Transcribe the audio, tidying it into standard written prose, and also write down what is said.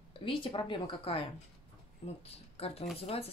Видите, проблема какая? Вот карта называется.